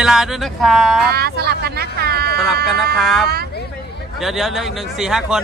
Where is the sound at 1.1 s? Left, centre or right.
Right.